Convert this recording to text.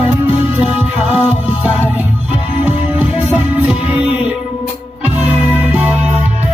จะเข้าใจ สักที